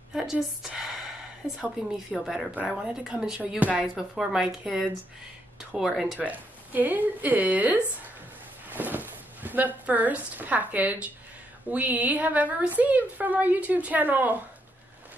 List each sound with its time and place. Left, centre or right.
0.1 s a woman's voice: centre
6.1 s a woman's voice: right
8.6 s a sound: right
9.8 s a woman's voice: centre